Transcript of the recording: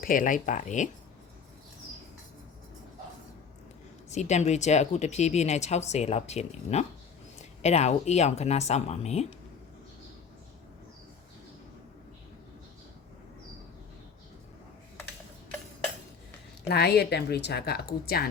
ဖယ်လိုက်ပါတယ်။ဆီ temperature အခုတဖြည်းဖြည်းနဲ့60လောက်ဖြစ်နေပြီနော်။အဲ့ဒါကိုအေးအောင်ခဏစောင့်ပါမယ်။လိုင်းရဲ့ temperature ကအခုကျ